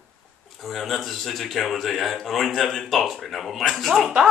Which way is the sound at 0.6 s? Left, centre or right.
Centre.